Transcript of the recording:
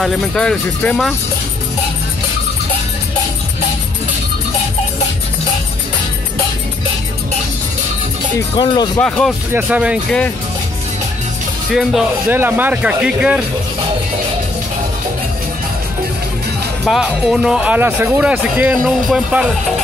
Alimentar el sistema. Y con los bajos, ya saben que siendo de la marca Kicker, va uno a la segura. Si quieren un buen par